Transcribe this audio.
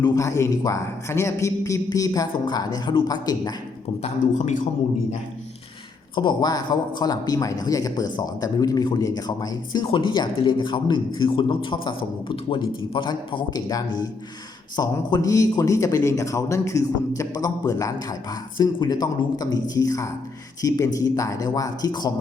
ดูพระเองดีกว่าคราวนี้พี่แพะสงขลาเนี่ยเขาดูพระเก่งนะผมตามดูเขามีข้อมูลดีนะ เขาบอกว่าเขาหลังปีใหม่เนี่ยเขาอยากจะเปิดสอนแต่ไม่รู้จะมีคนเรียนกับเขาไหมซึ่งคนที่อยากจะเรียนกับเขาหนึ่งคือคนต้องชอบสะสมหลวงปู่ทวดจริงๆเพราะเขาเก่งด้านนี้ สองคนที่จะไปเรียนกับเขานั่นคือคุณจะต้องเปิดร้านขายพระซึ่งคุณจะต้องรู้ตำหนิชี้ขาดชี้เป็นชี้ตายได้ว่าที่คอม